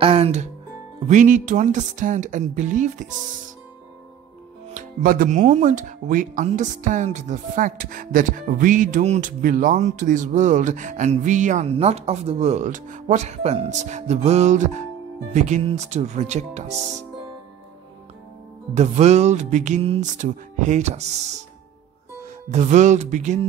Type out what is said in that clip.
And we need to understand and believe this. But the moment we understand the fact that we don't belong to this world and we are not of the world, what happens? The world begins to reject us. The world begins to hate us. The world begins